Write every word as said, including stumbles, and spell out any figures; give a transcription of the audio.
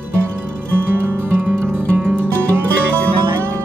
ये लीजिए मैम।